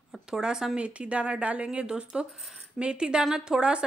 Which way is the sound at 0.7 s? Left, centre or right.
Right.